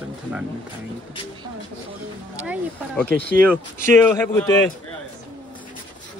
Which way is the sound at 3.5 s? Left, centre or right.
Centre.